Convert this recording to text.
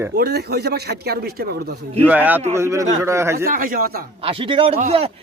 ওটা হয়েছে আমার 60 টাকা, আরো 20 টাকা করতে আছে। কি ভাই, তুই কইছিস বলে 200 টাকা খাইছে। চা খাইছে, চা। 80 টাকা ওটা দিছে।